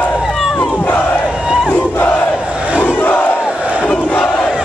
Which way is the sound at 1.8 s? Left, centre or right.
Left.